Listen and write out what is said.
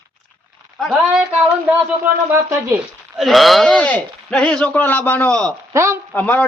ભાઈ, કાળો 10 છોકરાનો બાપ થજે. અરે, નહીં છોકરો લાવવાનો. કેમ? અમારો.